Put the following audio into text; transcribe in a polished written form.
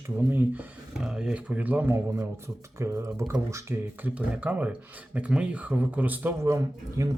Вони, я їх повідламав, вони отут боковушки кріплення камери. Так ми їх використовуємо.